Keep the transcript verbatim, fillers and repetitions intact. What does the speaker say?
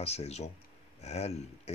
Saison؟ هل.